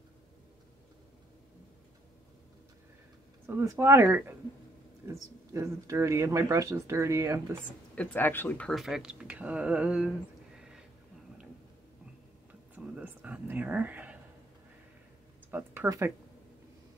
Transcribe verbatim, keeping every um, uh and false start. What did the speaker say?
So this water is, is dirty and my brush is dirty, and this, it's actually perfect because I'm gonna put some of this on there. It's about the perfect